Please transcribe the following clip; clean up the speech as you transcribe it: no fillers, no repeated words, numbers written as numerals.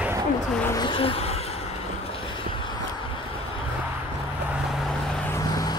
I'm a teenager.